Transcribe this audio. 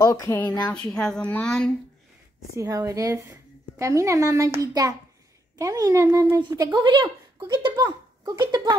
Okay, now she has them on. See how it is. Camina, mamacita. Camina, mamacita. Go over there. Go get the ball. Go get the ball.